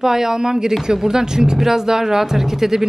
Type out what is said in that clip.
Almam gerekiyor buradan çünkü biraz daha rahat hareket edebilmem.